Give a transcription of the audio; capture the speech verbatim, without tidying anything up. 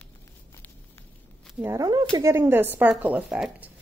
Yeah, I don't know if you're getting the sparkle effect.